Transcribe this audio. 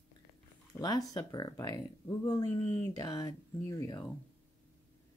Last Supper by Ugolino da Nero.